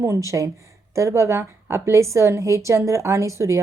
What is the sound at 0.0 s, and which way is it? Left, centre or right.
Speech, right.